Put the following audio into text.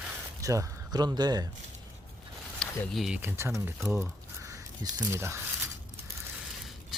자, 그런데 여기 괜찮은 게 더 있습니다.